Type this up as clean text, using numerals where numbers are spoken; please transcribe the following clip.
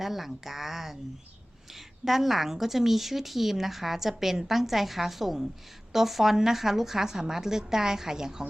ด้านหลังกัน ด้านหลังก็จะมีชื่อทีมนะคะ จะเป็นตั้งใจค้าส่งตัวฟอนต์นะคะ ลูกค้าสามารถเลือกได้ค่ะ อย่างของ